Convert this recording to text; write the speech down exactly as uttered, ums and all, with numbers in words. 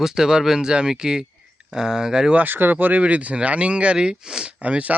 বুঝতে পারবেন যে আমি কি গাড়ি ওয়াশ করার পরে বেরিয়ে দিচ্ছি। রানিং গাড়ি আমি।